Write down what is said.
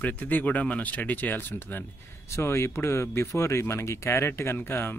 ప్రతిదీ కూడా మనం స్టడీ చేయాల్సి ఉంటుందండి. సో ఇప్పుడు బిఫోర్ మనకి క్యారెట్ కనుక